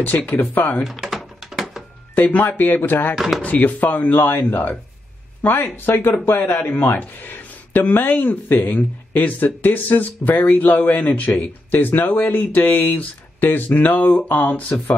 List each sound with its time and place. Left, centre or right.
0.3 s speech: left
1.0 s typing: centre
2.1 s speech: left
3.2 s speech: centre
3.4 s speech: left